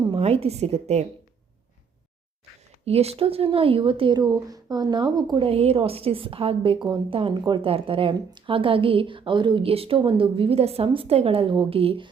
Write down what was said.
ಮಾಹಿತಿ ಸಿಗುತ್ತೆ. ಎಷ್ಟೋ ಜನ ಯುವತಿಯರು ನಾವು ಕೂಡ ಏರ್ ಹೋಸ್ಟೆಸ್ ಆಗಬೇಕು ಅಂತ ಅಂದ್ಕೊಳ್ತಾ ಇರ್ತಾರೆ. ಹಾಗಾಗಿ ಅವರು ಎಷ್ಟೋ ಒಂದು ವಿವಿಧ ಸಂಸ್ಥೆಗಳಲ್ಲಿ ಹೋಗಿ.